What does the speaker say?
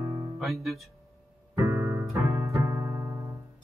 아닌데.